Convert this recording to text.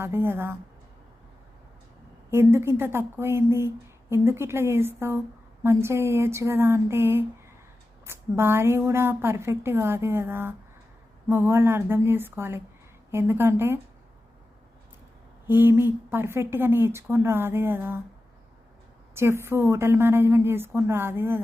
కదా. ఎందుకు ఇంత తక్కువైంది, ఎందుకు ఇట్లా చేస్తావు, మంచిగా చేయొచ్చు కదా అంటే భార్య కూడా పర్ఫెక్ట్ కాదు కదా. మగవాళ్ళు అర్థం చేసుకోవాలి. ఎందుకంటే ఏమి పర్ఫెక్ట్గా నేర్చుకొని రాదు కదా, chef hotel management చేసుకొని రాదు కదా.